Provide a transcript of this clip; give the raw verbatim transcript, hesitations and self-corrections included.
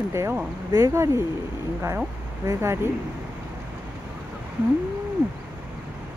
근데요, 왜가리인가요? 왜가리? 음.